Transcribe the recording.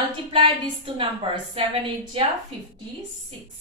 Multiply these two numbers. 7 8 ja 56.